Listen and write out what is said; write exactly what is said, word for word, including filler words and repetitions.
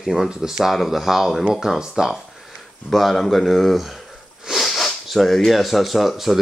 Onto the side of the hull and all kind of stuff. But I'm going to, so yeah, so so so the